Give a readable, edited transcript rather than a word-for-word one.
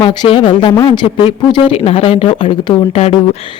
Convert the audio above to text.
అక్షయ వెళ్దామా అని చెప్పి పూజారి నారాయణరావు అడుగుతూ ఉంటాడు.